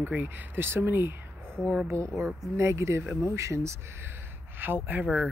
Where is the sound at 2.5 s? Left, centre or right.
Right.